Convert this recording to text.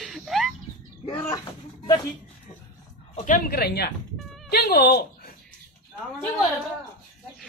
देखी। ओ केम करे यहाँ? केंगो? केंगो रे तो?